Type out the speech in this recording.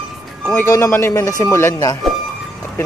Kung ikaw naman ay may nasimulan na at